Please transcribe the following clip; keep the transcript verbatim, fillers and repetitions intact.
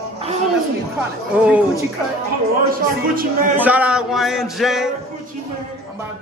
That's what you call it. Oh. Coochie cut. Oh, shout out Gucci Mane. Shout out Y N J. Gucci Mane.